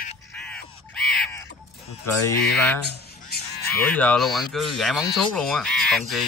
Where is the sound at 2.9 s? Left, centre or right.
Left.